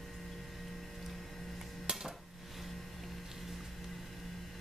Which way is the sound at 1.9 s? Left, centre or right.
Right.